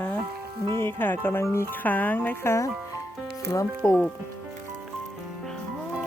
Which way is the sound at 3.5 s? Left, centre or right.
Left.